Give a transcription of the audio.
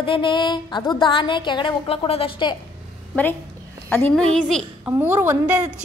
ಅದೇನೆ ಅದು ದಾನೆ ಕೆಳಗಡೆ ಒಕ್ಳ ಕೊಡೋದಷ್ಟೇ. ಬರೀ ಅದಿನ್ನೂ ಈಸಿ. ಮೂರು ಒಂದೇ.